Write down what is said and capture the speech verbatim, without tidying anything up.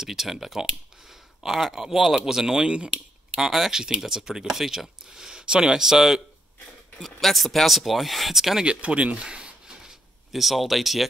to be turned back on. I, while it was annoying, I actually think that's a pretty good feature. So anyway, so that's the power supply. It's gonna get put in this old A T